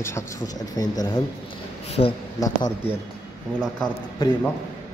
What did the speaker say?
حق تفوت 2000 درهم في la carte ديالك، يعني la carte Prima.